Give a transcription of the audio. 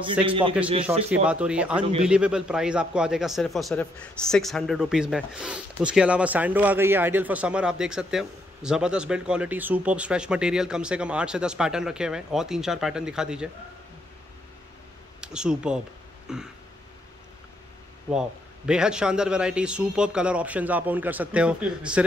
6 pockets की shorts की बात हो रही है, अनबिलीवेबल प्राइस आपको आ जाएगा सिर्फ और सिर्फ 600 रुपीज़ में। उसके अलावा सैंडो आ गई है, ideal for summer, आप देख सकते हैं, ज़बरदस्त build quality, super stretch material, कम से कम 8 से 10 पैटर्न रखे हुए हैं और 3-4 पैटर्न दिखा दीजिए। सुपर्ब, वाह, बेहद शानदार variety, super colour options आप ओन कर सकते हो। सिर्फ।